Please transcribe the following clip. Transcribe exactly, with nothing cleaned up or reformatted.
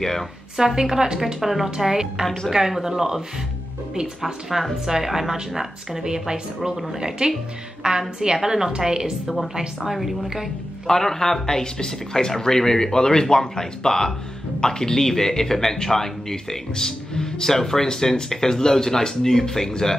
Go. So I think I'd like to go to Bellanotte, and pizza. We're going with a lot of pizza pasta fans, so I imagine that's going to be a place that we're all going to want to go to. Um, so yeah, Bellanotte is the one place that I really want to go. I don't have a specific place I really, really, well, there is one place, but I could leave it if it meant trying new things. So for instance, if there's loads of nice new things at